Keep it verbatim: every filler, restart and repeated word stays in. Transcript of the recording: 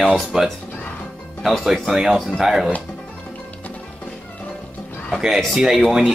Else, but that looks like something else entirely. Okay, I see that you only need.